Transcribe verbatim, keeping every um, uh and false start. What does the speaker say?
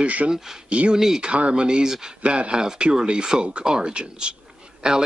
Unique harmonies that have purely folk origins.